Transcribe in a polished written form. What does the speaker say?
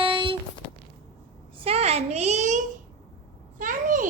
Saanvi, Saanvi.